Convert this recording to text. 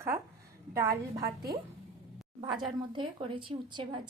ডাল ভাতে। ভাজার মধ্যে করেছি উচ্ছে ভাজা।